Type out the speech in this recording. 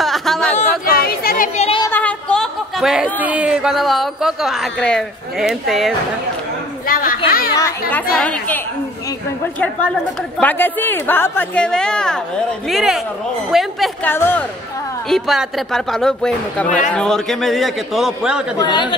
Bajaba coco. Ahí se refiere a bajar coco, camarón. Pues sí, cuando bajó coco vas a creer. Gente esta. La bajada, en casa de que en cualquier palo no trepa. ¿Va que sí? Baja para que vea. Mire, buen pescador. Y para trepar palo es bueno, camarada. Mejor que me diga que todo puedo, que es diferente.